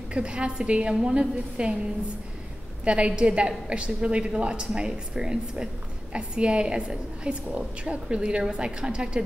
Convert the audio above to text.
Capacity. And one of the things that I did that actually related a lot to my experience with SCA as a high school trail crew leader was I contacted